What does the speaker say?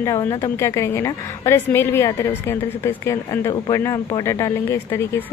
हो ना, तो हम क्या करेंगे ना, और स्मेल भी आते रहे उसके अंदर से, तो इसके अंदर ऊपर ना हम पाउडर डालेंगे इस तरीके से।